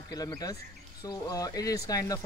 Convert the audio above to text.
Kilometers. So it is kind of